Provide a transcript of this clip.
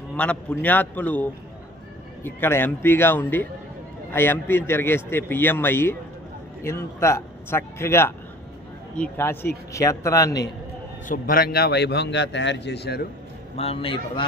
మన పుణ్యాత్ములు ఇక్కడ ఎంపీగా ఉండి ఆ ఎంపీని తిరిగేస్తే పిఎం అయ్యి ఇంత చక్కగా ఈ కాశీ క్షేత్రాన్ని శుభ్రంగా వైభవంగా తయారు చేశారు. మా అన్నయ్య ప్రధాన.